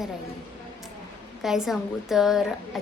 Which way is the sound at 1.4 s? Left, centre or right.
Centre.